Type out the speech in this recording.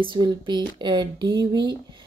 This will be dv.